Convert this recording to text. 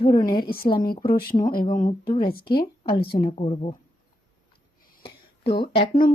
ধরনের ইসলামিক প্রশ্ন এবং উত্তর আজকে আলোচনা করব। তো 1 নম্বর।